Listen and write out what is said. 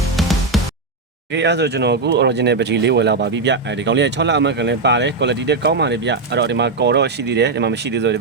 အေးအဲ့ဆိုကျွန်တော်အခု original battery လေးဝယ်လာပါပြီဗျ။အဲဒီကောင်လေးက6လအာမခံလည်းပါတယ် quality လည်းကောင်းပါတယ်ဗျ။အဲ့တော့ဒီမှာကော်တော့ရှိသေးတယ်ဒီမှာမရှိသေးဆို။